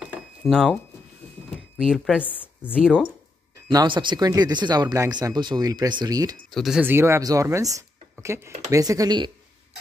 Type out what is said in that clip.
Now we'll press 0. Now subsequently this is our blank sample, so we'll press read. So this is 0 absorbance. Okay, basically.